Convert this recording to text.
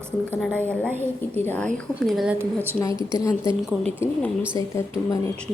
In Kannada. ಎಲ್ಲ ಹೇಗಿದ್ದೀರಾ? I hope ನೀವೆಲ್ಲ ತುಂಬ ಚೆನ್ನಾಗಿದ್ದೀರಾ ಅಂತ ಅಂದ್ಕೊಂಡಿದ್ದೀನಿ. ನಾನು ಸಹಿತ ತುಂಬಾ.